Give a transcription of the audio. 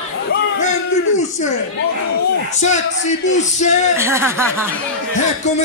Andy Busse! Sexy Busse! Eccomi.